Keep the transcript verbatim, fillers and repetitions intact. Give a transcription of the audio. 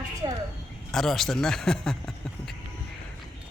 আরও আসতেন না?